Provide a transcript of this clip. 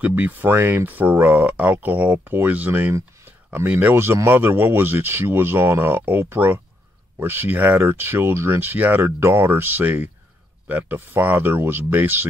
Could be framed for alcohol poisoning. I mean, there was a mother, what was it? She was on Oprah, where she had her children. She had her daughter say that the father was basically